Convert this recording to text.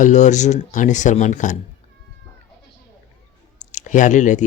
अल्लू अर्जुन आणि सलमान खान हे आलेले आहेत.